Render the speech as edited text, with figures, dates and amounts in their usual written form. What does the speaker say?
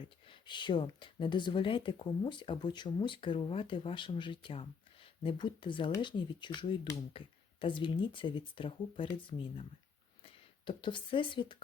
Що не дозволяйте комусь або чомусь керувати вашим життям, не будьте залежні від чужої думки та звільніться від страху перед змінами. Тобто Всесвіт.